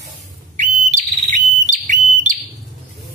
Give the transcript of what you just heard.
(no speech)